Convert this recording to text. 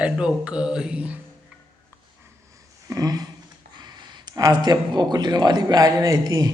डोकं ही. आज त्या पोकलीवाली बी आली नाही ती.